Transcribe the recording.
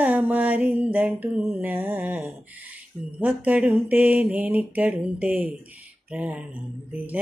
మారిందంటున్నా. నువ్వక్కడుంటే నేనిక్కడుంటే ప్రాణం.